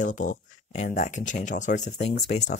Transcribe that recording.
And that can change all sorts of things based off